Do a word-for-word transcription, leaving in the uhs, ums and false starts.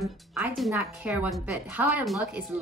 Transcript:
I do not care one bit. How I look is